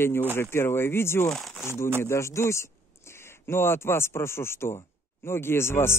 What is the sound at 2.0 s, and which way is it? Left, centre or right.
Speech, left.